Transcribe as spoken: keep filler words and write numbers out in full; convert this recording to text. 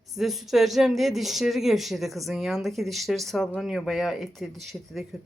Size süt vereceğim diye dişleri gevşedi kızın. Yandaki dişleri sallanıyor. Bayağı eti, diş eti de kötü.